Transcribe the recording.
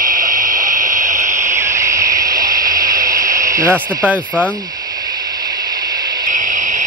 Now that's the Baofeng.